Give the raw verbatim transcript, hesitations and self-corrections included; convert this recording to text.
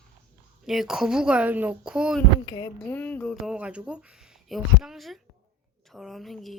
예, 거북알 넣고 이렇게 문도 넣어가지고 이 화장실처럼 생기.